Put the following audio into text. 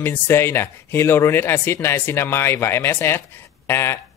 C nè, hyaluronic acid, niacinamide và MSF.